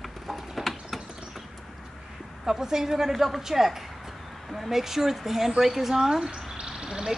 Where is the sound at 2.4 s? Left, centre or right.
Centre.